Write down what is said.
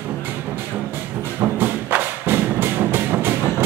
(no speech)